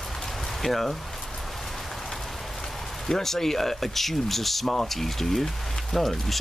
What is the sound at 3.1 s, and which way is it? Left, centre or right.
Speech, centre.